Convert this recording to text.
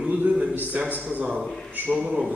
Люди на місцях сказали, що ви робите?